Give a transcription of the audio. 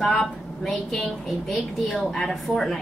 Stop making a big deal out of Fortnite.